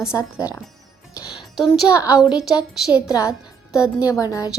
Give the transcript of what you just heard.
आत्मसात करा. तुमच्या आवडीच्या क्षेत्रात तज्ज्ञ बना.